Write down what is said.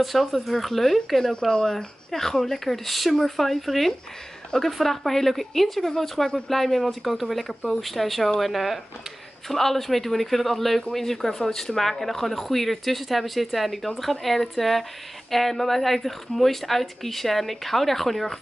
Dat zelf altijd heel erg leuk en ook wel ja, gewoon lekker de summer vibe erin. Ook heb ik vandaag een paar hele leuke Instagram foto's gemaakt, ben ik blij mee, want die kan ik dan weer lekker posten en zo. En van alles mee doen. Ik vind het altijd leuk om Instagram foto's te maken en dan gewoon een goede ertussen te hebben zitten. En ik dan te gaan editen. En dan uiteindelijk de mooiste uit te kiezen. En ik hou daar gewoon heel erg